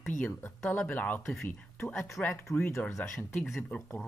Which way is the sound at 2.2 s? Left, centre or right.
Centre.